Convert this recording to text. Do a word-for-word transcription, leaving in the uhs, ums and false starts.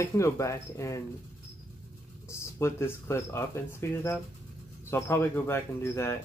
I can go back and split this clip up and speed it up. So I'll probably go back and do that.